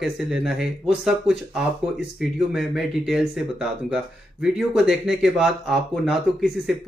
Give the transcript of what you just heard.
कैसे लेना है, वो सब कुछ आपको इस वीडियो में मैं डिटेल से बता दूंगा। वीडियो को देखने के बाद आपको ना तो किसी से।